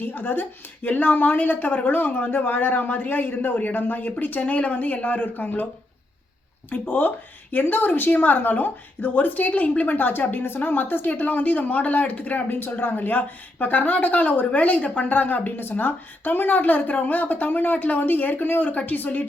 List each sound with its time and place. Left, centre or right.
0.0 s a woman's voice: left
6.7 s a woman's voice: left
12.5 s a woman's voice: left
15.1 s a woman's voice: left